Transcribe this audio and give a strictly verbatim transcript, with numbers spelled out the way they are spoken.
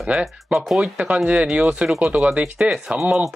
ね。まあ、こういった感じで利用することができて、さんまん。